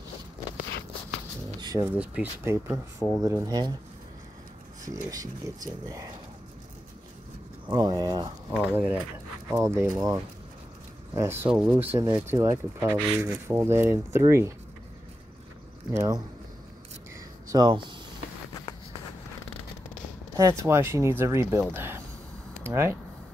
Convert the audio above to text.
Shove this piece of paper, fold it in half. See if she gets in there. Oh yeah. Oh, look at that. All day long. That's so loose in there too. I could probably even fold that in three. You know. So that's why she needs a rebuild. All right.